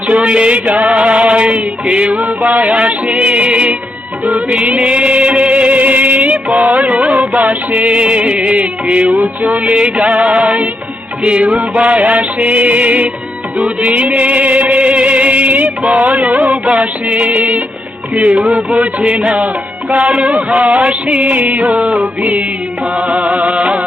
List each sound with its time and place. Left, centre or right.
0.1 s music: right